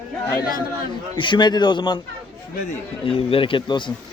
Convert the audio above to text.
Hayırlısı. Üşümedi de o zaman. Üşümedi. İyi, bereketli olsun.